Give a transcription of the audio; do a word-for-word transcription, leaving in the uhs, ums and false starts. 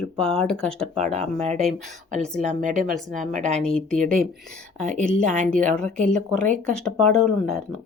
ഒരുപാട് കഷ്ടപ്പാട് അമ്മയുടെയും വത്സലാമ്മയുടെയും വത്സലാമ്മയുടെ അനിയത്തിയുടെയും എല്ലാ ആൻറ്റി അവരുടെയൊക്കെ എല്ലാം കുറേ കഷ്ടപ്പാടുകളുണ്ടായിരുന്നു.